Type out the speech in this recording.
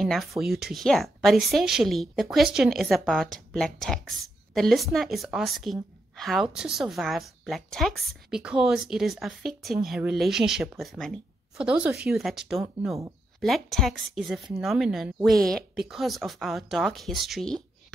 enough for you to hear. But essentially, the question is about black tax. The listener is asking how to survive black tax because it is affecting her relationship with money. For those of you that don't know, black tax is a phenomenon where, because of our dark history,